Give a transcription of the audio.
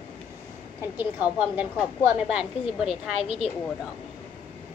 คันกินข้าวพร้อมกันครอบครัวแม่บ้านคือสิบ่ได้ถ่ายวิดีโอดอก